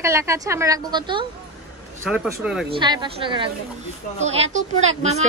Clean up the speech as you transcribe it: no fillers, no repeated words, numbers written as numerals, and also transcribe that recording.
লেখা আছে, আমরা রাখবো কত? 550 টাকা রাখবো। 550 টাকা রাখবো। তো এত প্রোডাক্ট মামা।